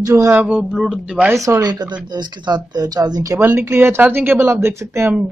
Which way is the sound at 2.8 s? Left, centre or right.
Right.